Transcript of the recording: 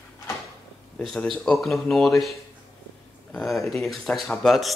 Dus dat is ook nog nodig. Ik denk dat ik ze straks ga buiten.